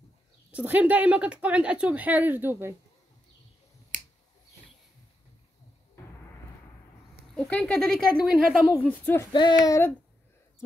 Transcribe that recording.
التضخيم دائما كتلقاو عند اتوب حرير دبي. وكاين كذلك هذا اللوين هذا موف مفتوح بارد.